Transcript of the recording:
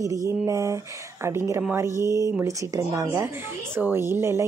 இது என்ன அப்படிங்கிற மாதிரியே முழிச்சிட்டு இருந்தாங்க. ஸோ இல்லை இல்லை.